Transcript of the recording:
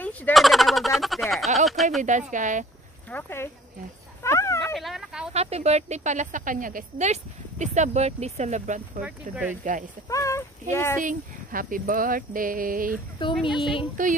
There, and then I will dance there. Ah, okay, we dance, guys. Okay. Yes. Happy birthday pala sa kanya, guys. There's this a birthday celebrant for today, guys. Can you Yes. sing happy birthday to me, to you?